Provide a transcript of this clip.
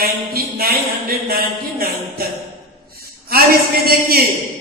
999 तक। अब इसमें देखिए।